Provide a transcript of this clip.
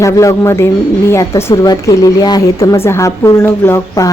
ह्या ब्लॉगमध्ये मी आता सुरुवात केलेली आहे, तर माझा हा पूर्ण ब्लॉग पहा.